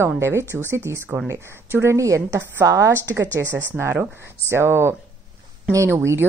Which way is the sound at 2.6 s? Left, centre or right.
Right.